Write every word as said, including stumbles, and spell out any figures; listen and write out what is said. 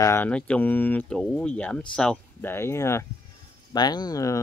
À, nói chung chủ giảm sâu để bán.